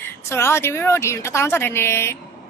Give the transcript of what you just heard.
ဆိုတော့ဒီတို့ဒီ1000ကျပ်တည်းနဲ့။